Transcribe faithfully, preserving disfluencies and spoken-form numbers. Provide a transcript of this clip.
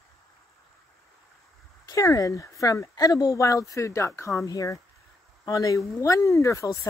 Karen from edible wild food dot com here on a wonderful